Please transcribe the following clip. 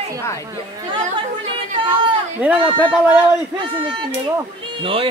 Mira, la Pepa lo lleva difícil y llegó. No.